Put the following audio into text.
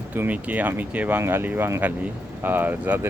তুমি কে আমি কে বাঙালি বাঙালি। আর যাদের।